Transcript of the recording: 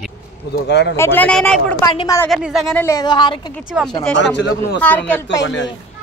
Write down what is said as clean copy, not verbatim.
నువ్వు దొరకాలంటే నువ్వు ఎట్లనైనా ఇప్పుడు బండి మా దగ్గర నిజంగానే లేదు, హారికకి ఇచ్చి పంపించేసాం. హారిక వెళ్ళిపోయింది.